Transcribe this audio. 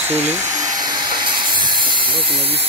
Sole ndako na biso.